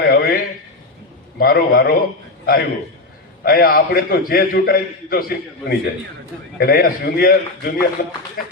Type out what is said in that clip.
હવે મારો વારો આવ્યો. અહીંયા આપણે તો જે ચૂંટાય સીધો સિનિયર બની જાય. એટલે અહીંયા સિનિયર જુનિયર.